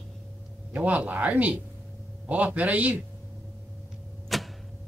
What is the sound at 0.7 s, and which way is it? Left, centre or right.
Speech, centre.